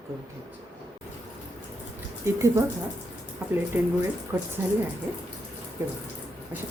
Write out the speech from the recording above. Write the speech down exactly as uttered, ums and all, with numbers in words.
करून घ्यायचे. इथे बघा, आपले टेंडुळे कट झाले आहेत. हे बघा, अशा.